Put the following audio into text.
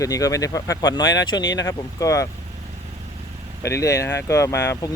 คืนนี้ก็ไม่ได้พักผ่อนน้อยนะช่วงนี้นะครับผมก็ ไปเรื่อยๆนะฮะก็มาพรุ่ง